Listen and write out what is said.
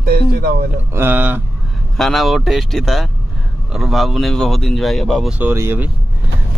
Tasty था बोलो। हाँ, खाना बहुत टेस्टी था और बाबू ने भी बहुत इंजॉय किया। बाबू सो रही है अभी।